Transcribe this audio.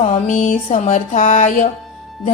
स्वामी समर्थाय.